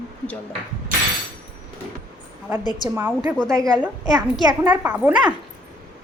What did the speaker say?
জল দাও। আবার দেখছে মা উঠে কোথায় গেল। এ আমি কি এখন আর পাবো না?